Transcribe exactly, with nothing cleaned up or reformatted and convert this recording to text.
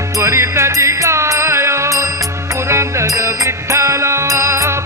त्वरित काय Purandar Vitthal.